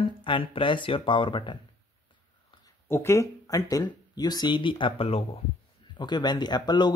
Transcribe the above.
And press your power button, okay, until you see the Apple logo. Okay, when the Apple logo